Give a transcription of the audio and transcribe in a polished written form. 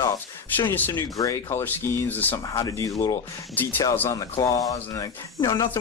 Showing you some new gray color schemes and some how to do the little details on the claws, and like, you know, nothing.